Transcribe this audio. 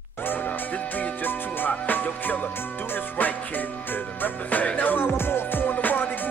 This beat is just too hot. Yo, killer, do this right, kid. Represent. Now while I'm off on the rendezvous.